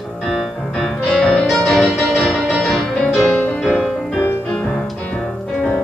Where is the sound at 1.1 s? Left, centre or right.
Centre.